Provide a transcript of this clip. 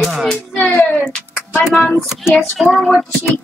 This is my mom's PS4, what she